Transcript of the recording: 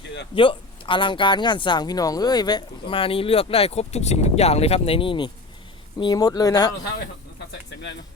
เยอะอลังการงานสร้างพี่น้องเอ้ยแวะมานี่เลือกได้ครบทุกสิ่งทุกอย่างเลยครับในนี่นี่ มีหมดเลยนะฮะ รองเท้าใส่ไม่ได้นะ